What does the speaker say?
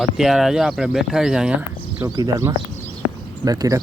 અત્યારે આજે આપણે બેઠા છે અહીંયા ચોકીદારમાં. બાકી.